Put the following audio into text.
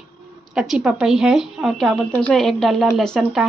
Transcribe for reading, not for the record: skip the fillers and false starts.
कच्ची पपई है और क्या बोलते हैं उसे, एक डल्ला लहसुन का।